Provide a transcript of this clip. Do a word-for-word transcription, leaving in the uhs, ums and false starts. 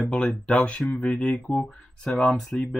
Neboli dalším videjku se vám slíbil.